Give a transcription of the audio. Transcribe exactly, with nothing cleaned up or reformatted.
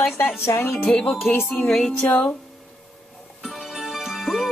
Like that shiny table, Casey and Rachel?